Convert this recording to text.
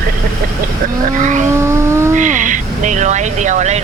อืม ได้100เดียวได้